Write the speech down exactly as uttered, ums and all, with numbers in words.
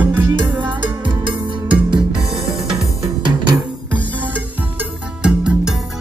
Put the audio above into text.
Jilang.